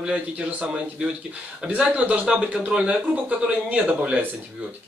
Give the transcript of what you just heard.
Добавляете те же самые антибиотики. Обязательно должна быть контрольная группа, в которой не добавляются антибиотики.